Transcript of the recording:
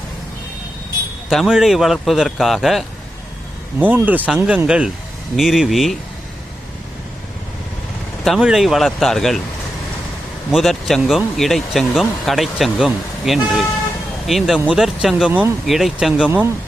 தமிழை வளர்ப்பதற்காக 3 சங்கங்கள் நிறுவி தமிழை வளர்த்தார்கள். முதற்சங்கம், இடைச்சங்கம், கடைச்சங்கம் என்று. இந்த முதற்சங்கமும் இடைச்சங்கமும்